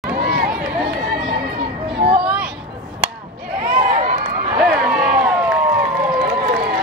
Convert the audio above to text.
What? There it is.